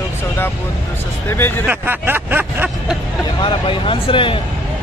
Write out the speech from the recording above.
लोग सौदा बहुत सस्ते भेज रहे हैं। ये हमारा भाई हंस रहे हैं।